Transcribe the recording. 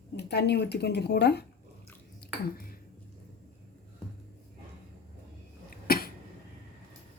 இந்த தண்ணி ஊற்றி கொஞ்சம் கூட.